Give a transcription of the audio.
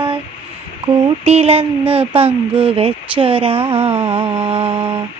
കൂട്ടിലന്ന് പങ്കുവെച്ചൊരാ.